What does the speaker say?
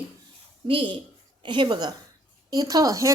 मी हे बघा, इथं हे.